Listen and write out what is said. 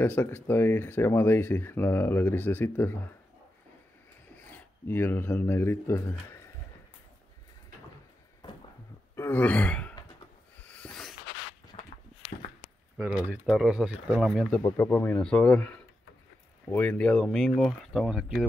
Esa que está ahí se llama Daisy, la grisecita esa. Y el negrito ese. Pero así está, raza, así está el ambiente por acá, por Minnesota. Hoy en día domingo, estamos aquí de